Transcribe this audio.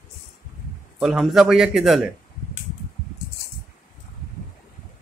बोल, हमजा भैया किधर है?